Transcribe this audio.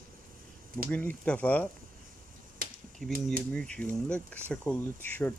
Bugün ilk defa 2023 yılında kısa kollu tişört.